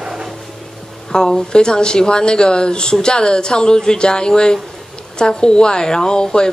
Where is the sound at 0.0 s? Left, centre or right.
Centre.